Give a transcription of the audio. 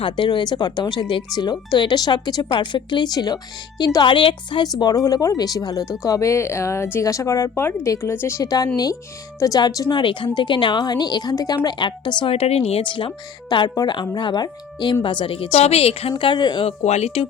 হাতে রয়েছে, কর্তামশাই দেখছিল। তো এটা সব কিছু পারফেক্টলি ছিল, কিন্তু আর এক সাইজ বড় হলে পরে বেশি ভালো হতো। কবে জিজ্ঞাসা করার পর দেখলো যে সেটা আর নেই, তো যার জন্য আর এখান থেকে নেওয়া হয়নি। এখান থেকে আমরা একটা সোয়েটারই নিয়েছিলাম, তারপর আমরা আবার এম বাজারে গেছি। তবে এখানকার কোয়ালিটিও।